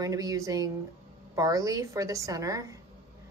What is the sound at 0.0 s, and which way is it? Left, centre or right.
Speech, centre.